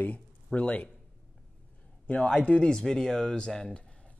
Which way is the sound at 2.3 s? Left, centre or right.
Left.